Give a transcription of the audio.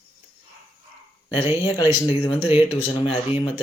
நிறைய கலெக்ஷன் இருக்குது. இது வந்து ரேட்டு சொன்ன மாதிரி அதிகமாக.